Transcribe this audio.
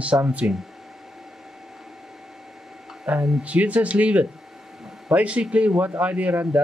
Something. And you just leave it. Basically what IDRun